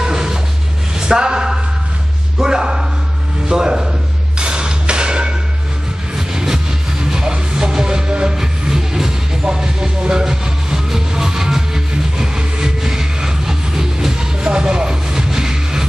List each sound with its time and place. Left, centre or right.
0.0 s a sound: centre
2.3 s a man's voice: centre
4.4 s tap: right
6.1 s music: centre